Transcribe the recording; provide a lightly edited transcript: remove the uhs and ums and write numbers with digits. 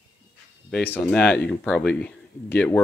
Based on that, you can probably get where